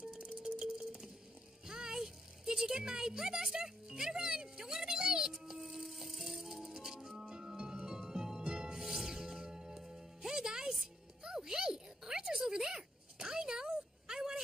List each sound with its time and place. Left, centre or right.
0.4 s music: right
2.0 s a sound: centre
2.7 s speech: right
3.5 s music: centre
8.8 s music: centre
11.2 s a sound: right